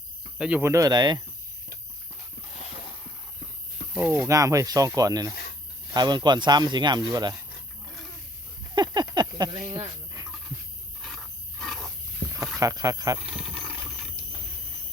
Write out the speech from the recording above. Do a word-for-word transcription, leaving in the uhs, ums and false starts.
แล้วอยู่พุ่นเด้อได โอ้งามเฮ้ยซองก่อนเนี่ยนะ ถ่ายเบิ่งก่อนซ้ำมันสิงามอยู่บ่ล่ะ เป็นอะไรง่าย คักคักคักคัก